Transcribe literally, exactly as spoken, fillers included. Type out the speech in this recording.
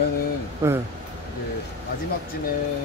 네. 이제 마지막쯤에.